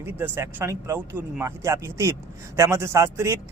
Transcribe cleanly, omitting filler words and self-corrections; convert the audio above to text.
વિવિધ શૈક્ષણિક પ્રવૃત્તિઓની માહિતી આપી હતી. તેમજ શાસ્ત્રી.